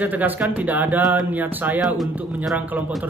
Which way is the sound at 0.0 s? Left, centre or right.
Right.